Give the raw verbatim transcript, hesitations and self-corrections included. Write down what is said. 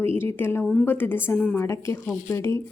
ಈ ರೀತಿ ಎಲ್ಲ ಒಂಬತ್ತು ದಿವಸನೂ ಮಾಡೋಕ್ಕೆ ಹೋಗಬೇಡಿ.